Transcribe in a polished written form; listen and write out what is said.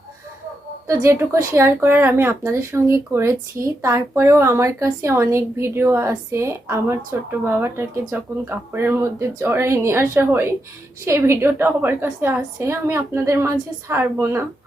তো যেটুকু শেয়ার করার আমি আপনাদের সঙ্গে করেছি, তারপরেও আমার কাছে অনেক ভিডিও আছে। আমার ছোট্ট বাবাটাকে যখন কাপড়ের মধ্যে জড়াই নিয়ে আসা হয়, সেই ভিডিওটা আমার কাছে আছে, আমি আপনাদের মাঝে ছাড়বো না।